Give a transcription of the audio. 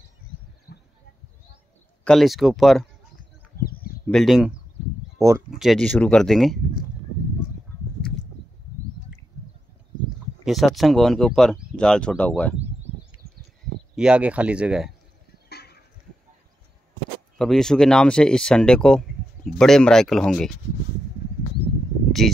कल इसके ऊपर बिल्डिंग और चेजी शुरू कर देंगे। ये सत्संग भवन के ऊपर जाल छोड़ा हुआ है, ये आगे खाली जगह है। प्रभु यीशु के नाम से इस संडे को बड़े मिरेकल होंगे। जी।